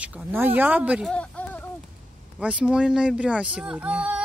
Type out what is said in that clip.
Ноябрь. 8 ноября сегодня.